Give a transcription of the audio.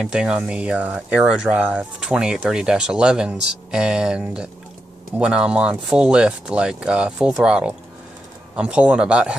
Same thing on the Aerodrive 2830-11s, and when I'm on full lift, like full throttle, I'm pulling about